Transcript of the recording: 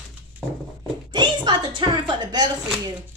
Things about to turn for the better for you.